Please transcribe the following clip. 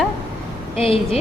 এই যে।